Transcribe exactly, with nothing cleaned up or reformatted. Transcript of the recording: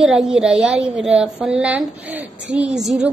रहा ये रहा यार, ये रहा Funland three zero.